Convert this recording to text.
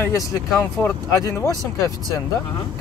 Если комфорт 1,8 коэффициент, да? Ага.